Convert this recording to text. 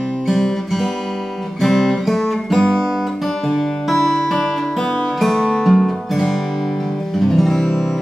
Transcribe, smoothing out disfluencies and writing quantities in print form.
(no speech)